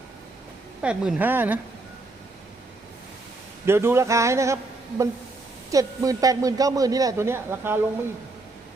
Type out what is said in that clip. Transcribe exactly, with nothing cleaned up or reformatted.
แปดหมื่นห้านะ เดี๋ยวดูราคาให้นะครับ มันเจ็ดหมื่นแปดหมื่นเก้าหมื่นนี่แหละตัวเนี้ย ราคาลงมาอีก